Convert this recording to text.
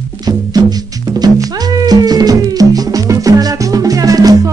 ¡Ay! Goza la cumbia de los.